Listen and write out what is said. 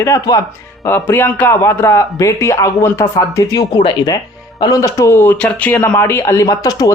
ಅಥವಾ ಪ್ರಿಯಾಂಕಾ ವಾದ್ರಾ ಭೇಟಿ ಆಗುವಂಥ ಸಾಧ್ಯತೆಯೂ ಕೂಡ ಇದೆ. ಅಲ್ಲೊಂದಷ್ಟು ಚರ್ಚೆಯನ್ನ ಮಾಡಿ ಅಲ್ಲಿ ಮತ್ತಷ್ಟು.